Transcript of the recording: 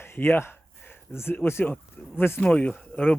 Я ось весною робив.